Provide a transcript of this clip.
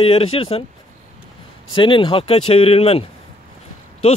Yarışırsan senin hakka çevrilmen, dost